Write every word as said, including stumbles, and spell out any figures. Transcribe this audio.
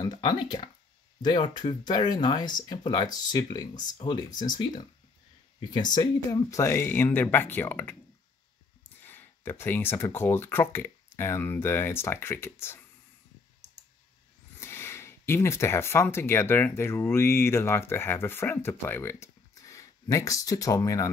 And Annika. They are two very nice and polite siblings who lives in Sweden. You can see them play in their backyard. They're playing something called croquet, and uh, it's like cricket. Even if they have fun together, they really like to have a friend to play with. Next to Tommy and